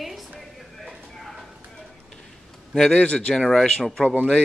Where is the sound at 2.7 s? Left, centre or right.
Centre.